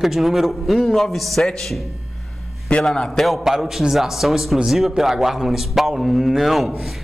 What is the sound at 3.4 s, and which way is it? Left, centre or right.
A man's voice, centre.